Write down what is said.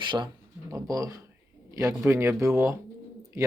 No bo jakby nie było,